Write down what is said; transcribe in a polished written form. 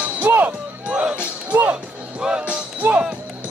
Whoa! Whoa! Whoa!